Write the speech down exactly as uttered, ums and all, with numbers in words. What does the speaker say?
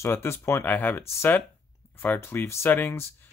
So at this point I have it set. If I were to leave settings,